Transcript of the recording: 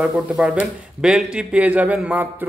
করতে পারবেন। বেল্টটি পেয়ে যাবেন মাত্র।